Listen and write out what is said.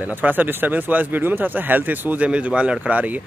लेना। थोड़ा सा डिस्टर्बेंस हुआ इस वीडियो में, थोड़ा सा हेल्थ इशूज़ है, मेरी जुबान लड़खड़ा रही है।